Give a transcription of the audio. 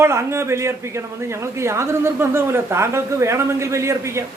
അങ്ങ് ബലിയർപ്പിക്കണമെന്ന് ഞങ്ങൾക്ക് യാതൊരു നിർബന്ധവുമില്ല. താങ്കൾക്ക് വേണമെങ്കിൽ ബലിയർപ്പിക്കാം.